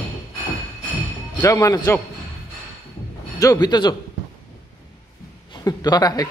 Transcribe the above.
जाऊ मानस, जाऊ जाऊ, भित्र जाऊ। डराएको।